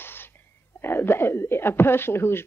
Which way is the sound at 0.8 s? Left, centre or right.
Left.